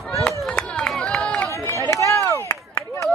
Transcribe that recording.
Way to go! Way to go.